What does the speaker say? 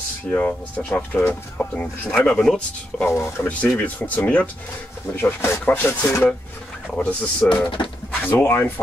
Hier aus der Schachtel. Hab den schon einmal benutzt, aber damit ich sehe, wie es funktioniert, damit ich euch keinen Quatsch erzähle. Aber das ist so einfach.